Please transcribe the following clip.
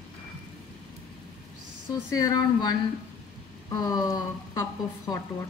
So say around 1 cup of hot water.